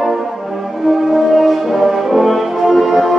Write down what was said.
(no speech)